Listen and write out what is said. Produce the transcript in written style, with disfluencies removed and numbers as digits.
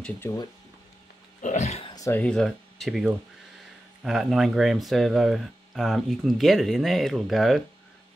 To do it. So here's a typical 9 gram servo. You can get it in there, it'll go.